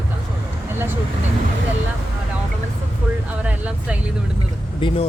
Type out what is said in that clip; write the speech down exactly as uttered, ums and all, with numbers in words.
എല്ലാ ഷൂട്ടിന്റെ ഇതെല്ലാം ഓർണമെന്റ്സും ഫുൾ അവരെല്ലാം സ്റ്റൈൽ ചെയ്ത് വിടുന്നത്. ഡിനോ.